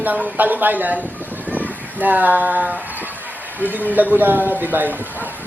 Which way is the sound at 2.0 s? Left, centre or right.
Right.